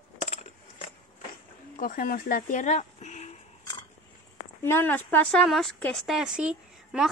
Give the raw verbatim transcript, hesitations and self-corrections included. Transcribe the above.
Cogemos la tierra. No nos pasamos, que esté así.